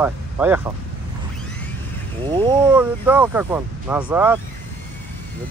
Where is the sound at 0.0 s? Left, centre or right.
Centre.